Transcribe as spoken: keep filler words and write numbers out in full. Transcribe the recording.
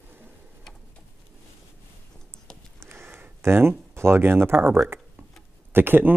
Then plug in the power brick. The kitten